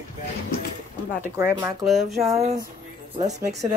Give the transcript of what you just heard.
I'm about to grab my gloves, y'all. Let's mix it up.